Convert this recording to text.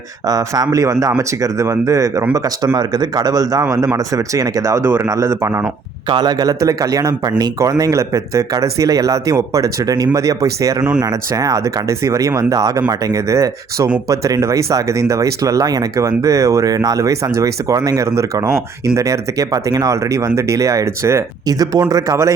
Family வந்து அமைச்சிக்கிறது வந்து ரொம்ப கஷ்டமாக இருக்குது. கடவுள் தான் வந்து மனசை வச்சு எனக்கு ஏதாவது ஒரு நல்லது பண்ணணும். காலகாலத்தில் கல்யாணம் பண்ணி குழந்தைங்கள பெற்று கடைசியில் எல்லாத்தையும் ஒப்படைச்சிட்டு நிம்மதியாக போய் சேரணும்னு நினச்சேன். அது கடைசி வரையும் வந்து ஆக மாட்டேங்குது. ஸோ 32 வயசு ஆகுது. இந்த வயசுலலாம் எனக்கு வந்து ஒரு 4 வயசு 5 வயசு குழந்தைங்க இருந்திருக்கணும். இந்த நேரத்துக்கே பார்த்தீங்கன்னா ஆல்ரெடி வந்து டிலே ஆகிடுச்சு. இது போன்ற கவலை.